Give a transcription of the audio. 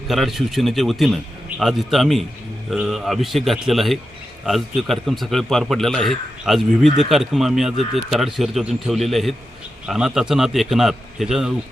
कराड शिवसेनेच्या वतीनं आज इथं आम्ही अभिषेक घातलेला आहे. आज ते कार्यक्रम सकाळी पार पडलेला आहे. आज विविध कार्यक्रम आम्ही आज ते कराड शहराच्या वतीने ठेवलेले आहेत. अनाथाचा नाथ एकनाथ ह्याच्या.